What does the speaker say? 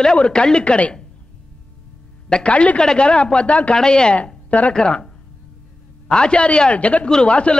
ஒரு கள்ளுக்கடை. இந்த கள்ளுக்கடைக்காரன் அப்பதான் கடையை திறக்கிறான். ஆச்சாரியால் ஜெகத்குரு வாசல்ல.